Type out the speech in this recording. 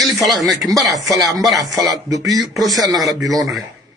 Fala na kimbara fala mbara fala depuis procès na bilona.